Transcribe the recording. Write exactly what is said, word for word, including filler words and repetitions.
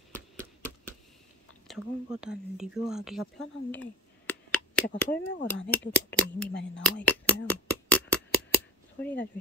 저번보다는 리뷰하기가 편한 게 제가 설명을 안 해드려도 이미 많이 나와 있어요. 소리가 좀.